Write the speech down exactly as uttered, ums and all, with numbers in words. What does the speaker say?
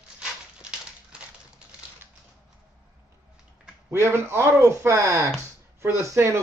We have an Autofax for the San Jose.